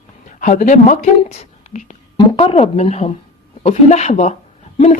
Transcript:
هذولين ما كنت مقرب منهم، وفي لحظة من.